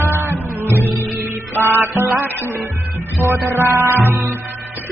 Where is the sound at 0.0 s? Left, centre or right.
Right.